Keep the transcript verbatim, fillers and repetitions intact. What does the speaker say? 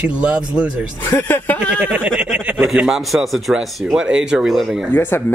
She loves losers. Look, your mom still has to dress you. What age are we living in? You guys have